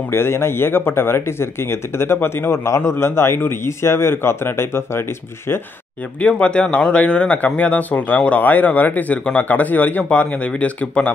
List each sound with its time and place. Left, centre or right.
0.1 s speech: left
6.1 s speech: left